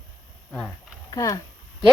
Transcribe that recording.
ค่ะ